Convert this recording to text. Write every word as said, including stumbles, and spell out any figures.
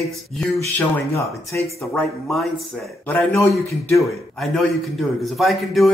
You showing up. It takes the right mindset. But I know you can do it. I know you can do it, because if I can do it,